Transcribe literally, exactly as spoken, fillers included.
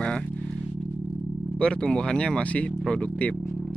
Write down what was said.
Pertumbuhannya masih produktif.